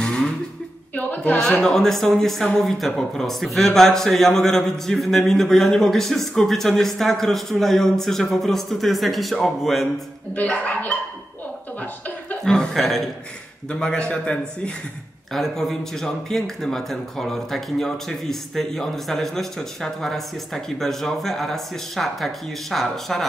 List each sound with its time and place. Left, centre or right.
0.0 s a sound: centre
0.9 s speech: left
1.6 s speech: centre
10.3 s speech: left
12.4 s speech: centre
13.7 s a man's voice: centre
15.3 s speech: centre